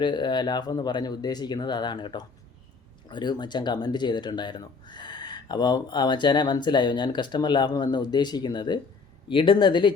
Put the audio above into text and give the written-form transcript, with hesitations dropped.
ലാഭം എന്ന് പറഞ്ഞ് ഉദ്ദേശിക്കുന്നത് അതാണ് കേട്ടോ. ഒരു മച്ചാൻ കമൻറ്റ് ചെയ്തിട്ടുണ്ടായിരുന്നു. അപ്പോൾ ആ മച്ചാനെ മനസ്സിലായോ ഞാൻ കസ്റ്റമർ ലാഭം എന്ന് ഉദ്ദേശിക്കുന്നത്? ഇടുന്നതിൽ.